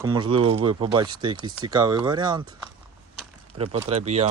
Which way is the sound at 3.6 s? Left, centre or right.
Centre.